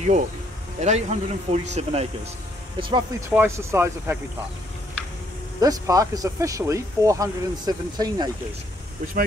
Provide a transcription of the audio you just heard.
York at 847 acres. It's roughly twice the size of Hagley Park. This park is officially 417 acres, which makes